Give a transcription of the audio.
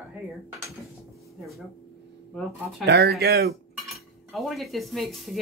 Right here. There we go. Well, I'll change There you go. I want to get this mixed together.